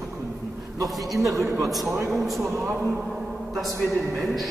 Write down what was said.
Verkünden, noch die innere Überzeugung zu haben, dass wir den Menschen